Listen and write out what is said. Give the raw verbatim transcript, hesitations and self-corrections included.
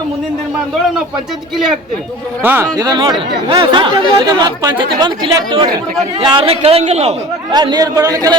ಮುಂದಿನ ನಿರ್ಮಾಣದೊಳಗೆ ನಾವು ಪಂಚಾಯತ್ ಕಿಲಿ ಹಾಕ್ತೀವಿ. ಹಾ, ಇದ ನೋಡ್ರಿ, ಇದು ಮತ್ತ್ ಪಂಚಾಯತಿ ಬಂದು ಕಿಲಿ ಹಾಕ್ತೀವಿ ನೋಡ್ರಿ. ಯಾರನ್ನ ಕೇಳಂಗಿಲ್ಲ ನಾವು. ಆ, ನೀರ್ ಬಿಡೋಣ.